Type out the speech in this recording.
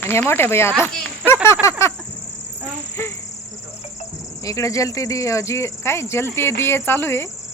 आणि ह्या मोठ्या बाई आता इकडे जलते दिए जी काय जलते दिए चालू आहे.